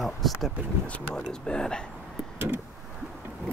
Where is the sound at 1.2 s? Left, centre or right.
Centre.